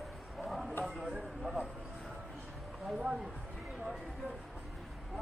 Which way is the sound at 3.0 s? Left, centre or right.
Centre.